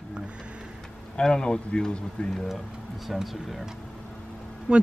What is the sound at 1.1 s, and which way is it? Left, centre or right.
Speech, centre.